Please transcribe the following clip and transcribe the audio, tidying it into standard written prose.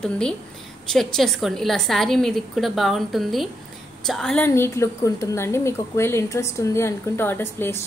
ఉంటుంది, చెక్ చేసుకోండి. ఇలా శారీ మీదకి కూడా బాగుంటుంది, చాలా నీట్ లుక్ ఉంటుందండి. మీకు ఒకవేళ ఇంట్రెస్ట్ ఉంది అనుకుంటే ఆర్డర్స్ ప్లేస్.